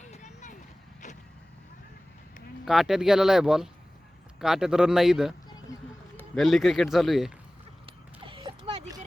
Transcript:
काट्यात गेलेला आहे ball, काट्यात run नाही इथं. गल्ली क्रिकेट चालू आहे.